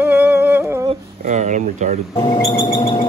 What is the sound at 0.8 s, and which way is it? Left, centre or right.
Speech, right.